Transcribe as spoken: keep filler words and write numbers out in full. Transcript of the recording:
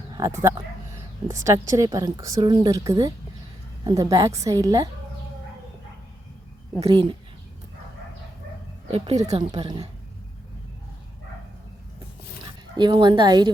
அதுதான் அந்த ஸ்ட்ரக்சரே பாருங்கள், சுருண்டு இருக்குது. அந்த பேக் சைடில் க்ரீன் எப்படி இருக்காங்க பாருங்கள். இவங்க வந்து ஐடி.